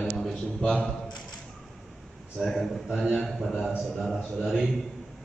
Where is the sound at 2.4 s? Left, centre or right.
Centre.